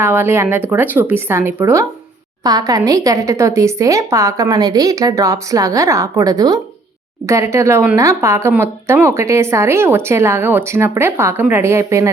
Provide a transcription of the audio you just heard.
రావాలి అన్నది కూడా చూపిస్తాను. ఇప్పుడు పాకాన్ని గరిటెతో తీస్తే పాకం అనేది ఇట్లా డ్రాప్స్ లాగా రాకూడదు. గరిటెలో ఉన్న పాకం మొత్తం ఒకటేసారి వచ్చేలాగా వచ్చినప్పుడే పాకం రెడీ అయిపోయిన.